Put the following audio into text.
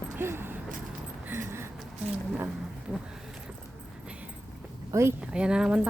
Ayan, apo. Uy, ayan na naman.